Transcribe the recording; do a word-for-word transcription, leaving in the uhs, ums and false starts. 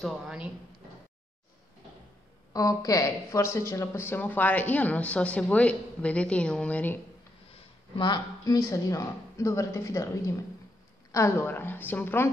Toni. Ok, forse ce la possiamo fare. Io non so se voi vedete i numeri, ma mi sa di no, dovrete fidarvi di me. Allora, siamo pronti?